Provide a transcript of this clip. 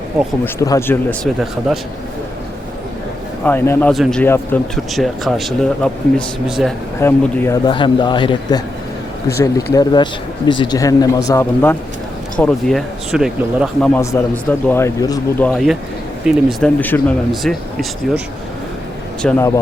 Okumuştur Hacer-ül Esved'e kadar. Aynen az önce yaptığım Türkçe karşılığı: Rabbimiz bize hem bu dünyada hem de ahirette güzellikler ver, bizi cehennem azabından koru diye sürekli olarak namazlarımızda dua ediyoruz. Bu duayı dilimizden düşürmememizi istiyor Cenab-ı.